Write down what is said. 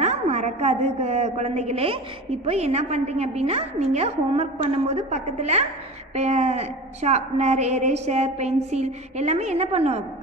மறக்காது குழந்தைகளே. இப்போ என்ன பண்ணுறீங்க அப்படின்னா, நீங்கள் ஹோம்ஒர்க் பண்ணும்போது பக்கத்தில் sharpener, eraser, pencil எல்லாமே என்ன பண்ணும்?